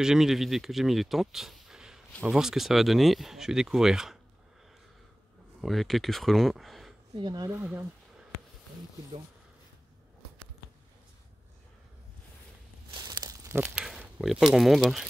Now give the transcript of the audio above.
J'ai mis les vidées, que j'ai mis les tentes. On va voir ce que ça va donner. Je vais découvrir. Bon, il y a quelques frelons. Il y en a un là, regarde. Hop. Bon, il n'y a pas grand monde, hein.